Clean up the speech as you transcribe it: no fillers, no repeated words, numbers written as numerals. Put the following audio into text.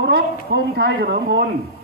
รพธงชัยเฉลิมพล